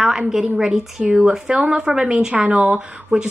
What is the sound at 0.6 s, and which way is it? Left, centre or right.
A woman's voice, centre.